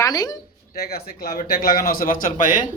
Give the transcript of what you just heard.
Running tag আছে, ক্লাবের tag লাগানো আছে বাচ্চার পায়ে।